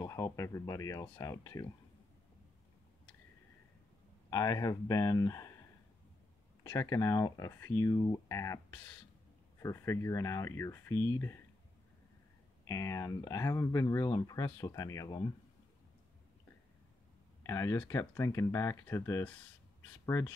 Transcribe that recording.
Help everybody else out too. I have been checking out a few apps for figuring out your feed, and I haven't been real impressed with any of them. And I just kept thinking back to this spreadsheet.